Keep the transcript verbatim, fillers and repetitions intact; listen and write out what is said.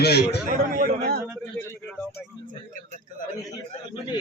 Eight.